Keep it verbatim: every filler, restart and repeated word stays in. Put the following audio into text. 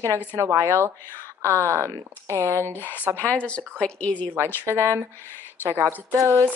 Nuggets in a while, um, and sometimes it's a quick, easy lunch for them. So I grabbed those.